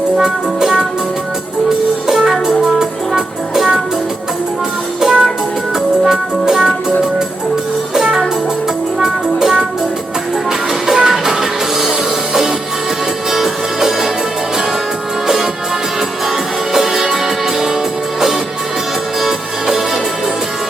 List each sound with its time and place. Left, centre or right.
0.2 s music: centre
2.0 s music: centre
4.9 s music: centre
9.0 s music: centre
10.8 s music: centre
16.7 s music: centre